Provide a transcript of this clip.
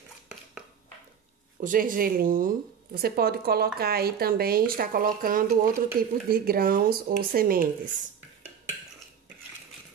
O gergelim. Você pode colocar aí também, está colocando outro tipo de grãos ou sementes.